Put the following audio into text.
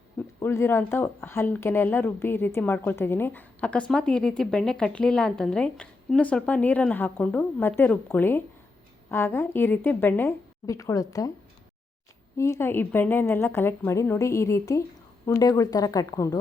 ಉಳಿದಿರೋ ಅಂಥ ಹಾಲಿನ ಕೆನೆ ಎಲ್ಲ ರುಬ್ಬಿ ಈ ರೀತಿ ಮಾಡ್ಕೊಳ್ತಾಯಿದ್ದೀನಿ. ಅಕಸ್ಮಾತ್ ಈ ರೀತಿ ಬೆಣ್ಣೆ ಕಟ್ಟಲಿಲ್ಲ ಅಂತಂದರೆ ಇನ್ನೂ ಸ್ವಲ್ಪ ನೀರನ್ನು ಹಾಕ್ಕೊಂಡು ಮತ್ತೆ ರುಬ್ಕೊಳ್ಳಿ. ಆಗ ಈ ರೀತಿ ಬೆಣ್ಣೆ ಬಿಟ್ಕೊಳ್ಳುತ್ತೆ. ಈಗ ಈ ಬೆಣ್ಣೆನೆಲ್ಲ ಕಲೆಕ್ಟ್ ಮಾಡಿ ನೋಡಿ, ಈ ರೀತಿ ಉಂಡೆಗಳ ಥರ ಕಟ್ಕೊಂಡು.